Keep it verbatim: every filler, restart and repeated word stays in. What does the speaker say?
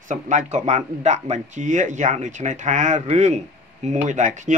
សម្ដេចក៏បានដាក់បញ្ជាយ៉ាងដូចនេះថា រឿងមួយដែលខ្ញុំ